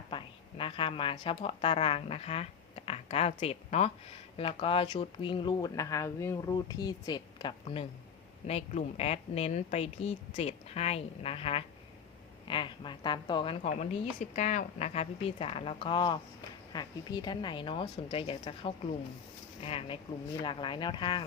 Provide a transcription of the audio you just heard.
ไปนะคะ มาเฉพาะตารางนะคะ97 เนาะแล้วก็ชุดวิ่งรูดนะคะ วิ่งรูดที่ 7 กับ 1 ในกลุ่มแอดเน้นไปที่ 7 ให้นะคะ มาตามต่อกันของวันที่ 29 นะคะ พี่ๆจ๋าแล้วก็ หากพี่ๆท่านไหนเนาะสนใจอยากจะเข้ากลุ่ม ในกลุ่มมีหลากหลายแนวทาง